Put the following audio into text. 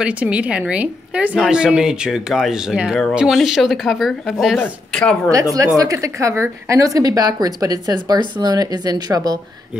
To meet Henry. There's Henry. Nice to meet you guys and girls. Do you want to show the cover of this? The cover of the book. Let's look at the cover. I know it's going to be backwards, but it says Barcelona is in trouble.